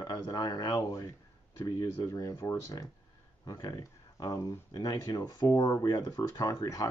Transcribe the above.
as an iron alloy to be used as reinforcing. Okay. In 1904, we had the first concrete